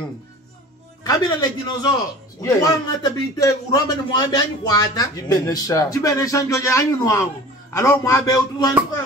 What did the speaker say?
Kabila le dinosaure. Udi wangata bintu ebi, udi wamba ne muambi anyi kuata. Dibenesha. Dibenesha ndiodia anyi nuawu. Alors muaba eu tudi